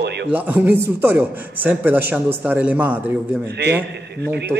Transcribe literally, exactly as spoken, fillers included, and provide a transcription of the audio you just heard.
La- un insultorio, sempre lasciando stare le madri, ovviamente. eh? Sì, sì, sì. Non.